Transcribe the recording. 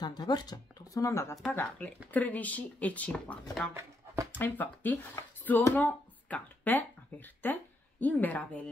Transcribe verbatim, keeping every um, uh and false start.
Ottanta per cento, sono andata a pagarle tredici e cinquanta. E infatti sono scarpe aperte in vera pelle.